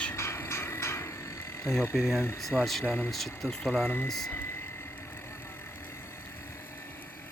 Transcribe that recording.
Yopadigan svarchilarimiz chetda, ustalarimiz.